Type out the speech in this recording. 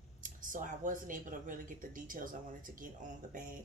So I wasn't able to really get the details I wanted to get on the bag.